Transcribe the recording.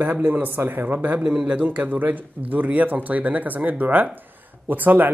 هب لي من الصالحين، رب هب لي من لدنك ذرية طيبة انك سميع الدعاء، وتصلي على.